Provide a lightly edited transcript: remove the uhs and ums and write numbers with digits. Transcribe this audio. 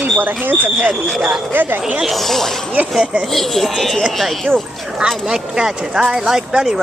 What a handsome head he's got. You're a handsome boy. Yes, yes, yes, I do. I like scratches. I like belly.